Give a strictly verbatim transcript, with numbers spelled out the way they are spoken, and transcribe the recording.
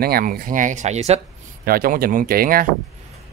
Nó ngầm ngay cái sợi dây xích. Rồi trong quá trình vận chuyển á.